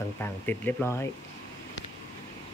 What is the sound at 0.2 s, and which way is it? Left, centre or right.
Speech, centre.